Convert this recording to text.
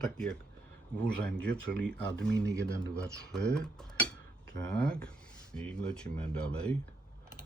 Taki jak w urzędzie, czyli admin 123. Tak. I lecimy dalej.